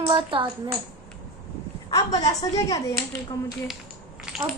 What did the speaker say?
में। अब बता सजा क्या दे तेरे को मुझे? अब।